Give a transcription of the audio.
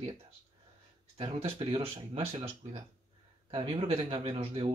Grietas. Esta ruta es peligrosa y más en la oscuridad. Cada miembro que tenga menos de